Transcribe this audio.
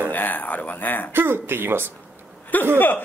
ね、あれはね。ふっって言います。